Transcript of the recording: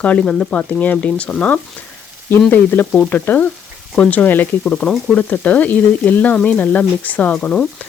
தக்காளி வந்து பார்த்தீங்க அப்படின்னு சொன்னால் இந்த இதில் போட்டுட்டு கொஞ்சம் இலக்கி கொடுக்கணும். கொடுத்துட்டு இது எல்லாமே நல்லா மிக்ஸ் ஆகணும்.